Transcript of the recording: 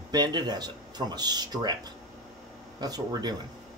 Bend it from a strip. That's what we're doing.